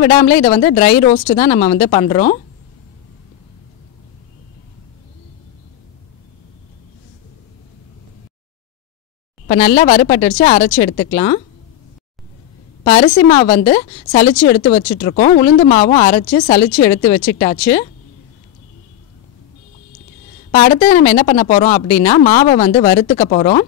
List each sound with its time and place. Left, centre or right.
0.0 s a woman's voice: left
9.5 s a woman's voice: centre
12.8 s a woman's voice: centre
20.6 s a woman's voice: centre